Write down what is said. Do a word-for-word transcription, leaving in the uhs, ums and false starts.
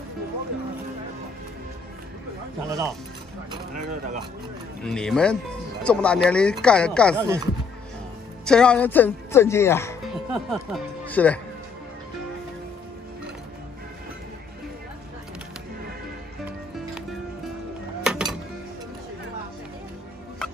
看得到，这个。你们这么大年龄干干事，真让人震震惊呀！是的。